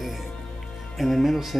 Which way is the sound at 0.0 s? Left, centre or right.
Centre.